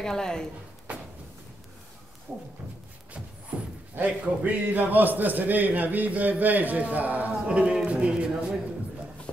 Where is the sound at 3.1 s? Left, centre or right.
Centre.